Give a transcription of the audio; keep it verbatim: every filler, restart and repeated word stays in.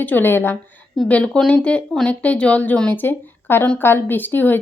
চলে এলাম। বেলকনিতে অনেকটাই জল জমেছে, কারণ কাল বৃষ্টি হয়েছে।